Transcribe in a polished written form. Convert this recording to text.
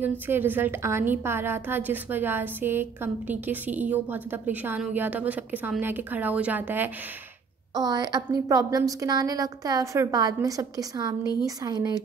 उनसे रिज़ल्ट आ नहीं पा रहा था, जिस वजह से कंपनी के CEO बहुत ज़्यादा परेशान हो गया था। वो सबके सामने आके खड़ा हो जाता है और अपनी प्रॉब्लम्स गिनाने लगता है और फिर बाद में सबके सामने ही साइनाइड।